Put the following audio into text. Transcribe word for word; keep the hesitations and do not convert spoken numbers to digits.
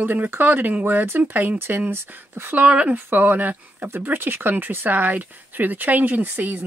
And recorded in words and paintings the flora and fauna of the British countryside through the changing seasons.